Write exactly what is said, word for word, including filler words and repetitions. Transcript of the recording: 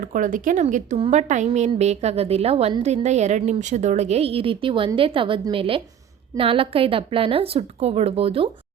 ಮಾಡ್ಕೊಳ್ಳೋದಕ್ಕೆ ನಮಗೆ ತುಂಬ ಟೈಮ್ ಏನು ಬೇಕಾಗೋದಿಲ್ಲ. ಒಂದರಿಂದ ಎರಡು ನಿಮಿಷದೊಳಗೆ ಈ ರೀತಿ ಒಂದೇ ತವದ ಮೇಲೆ ನಾಲ್ಕೈದು ಹಪ್ಳನ ಸುಟ್ಕೊಬಿಡ್ಬೋದು.